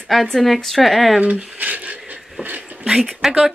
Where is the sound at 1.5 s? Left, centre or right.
Right.